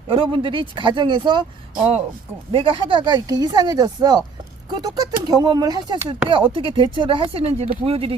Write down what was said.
여러분들이 가정에서 내가 하다가 이렇게 이상해졌어. 그 똑같은 경험을 하셨을 때 어떻게 대처를 하시는지를 보여드리기.